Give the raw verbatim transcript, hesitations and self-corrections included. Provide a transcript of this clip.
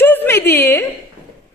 Çözmediği.